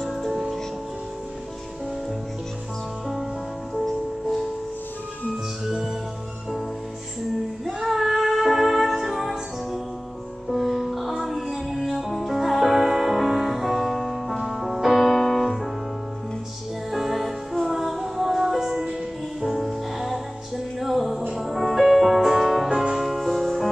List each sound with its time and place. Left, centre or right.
0.0 s music: centre
3.7 s music: centre
7.6 s music: centre
10.5 s music: centre
16.9 s music: centre
19.4 s music: centre